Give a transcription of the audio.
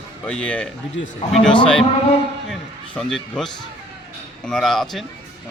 ওই বিডিও সাহেব সঞ্জিত ঘোষ ওনারা আছেন।